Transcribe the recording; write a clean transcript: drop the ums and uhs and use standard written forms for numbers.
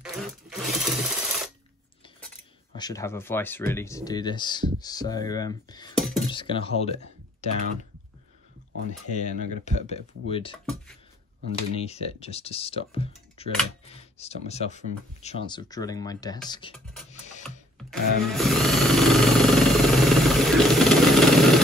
I should have a vise really to do this, so I'm just going to hold it down on here, and I'm going to put a bit of wood underneath it just to stop myself from chance of drilling my desk.